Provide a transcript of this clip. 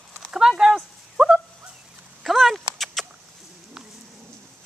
Come on, girls. Whoop, whoop. Come on.